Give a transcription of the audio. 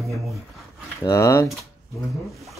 Nie mówi. Tak? Mhm.